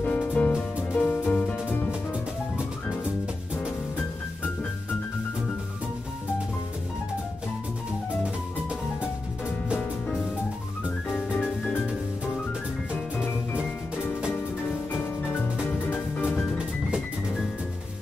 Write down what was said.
(no speech)